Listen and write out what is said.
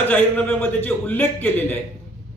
जाहीरनाम्यामध्ये जे उल्लेख केलेले आहे.